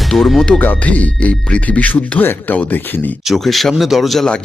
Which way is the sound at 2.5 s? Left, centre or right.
Left.